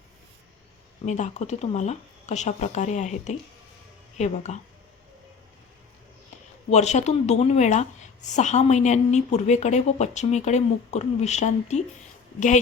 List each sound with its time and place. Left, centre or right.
1.0 s a woman's voice: left
6.7 s a woman's voice: left